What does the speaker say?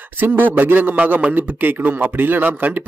சிம்பு பகிரங்கமாக மன்னிப்பு கேட்கணும், அப்படி இல்லைன்னா கண்டிப்பா.